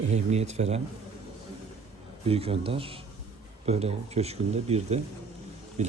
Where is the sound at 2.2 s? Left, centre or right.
Centre.